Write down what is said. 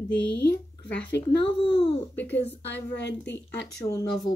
The graphic novel, because I've read the actual novel.